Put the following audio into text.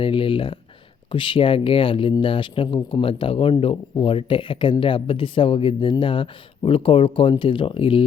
ಇರಲಿಲ್ಲ. ಖುಷಿಯಾಗಿ ಅಲ್ಲಿಂದ ಅರ್ಶಿನ ಕುಂಕುಮ ತಗೊಂಡು ಹೊರಟೆ. ಯಾಕೆಂದರೆ ಹಬ್ಬದ ದಿವಸ ಹೋಗಿದ್ದರಿಂದ ಉಳ್ಕೊ ಉಳ್ಕೊ ಅಂತಿದ್ರು. ಇಲ್ಲ.